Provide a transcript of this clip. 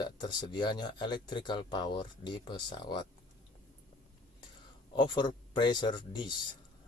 Tersedianya electrical power di pesawat. Overpressure disc.